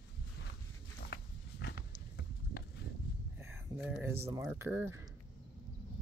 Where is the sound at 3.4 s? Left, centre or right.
Centre.